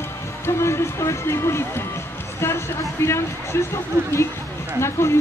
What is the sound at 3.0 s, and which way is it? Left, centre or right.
Speech, left.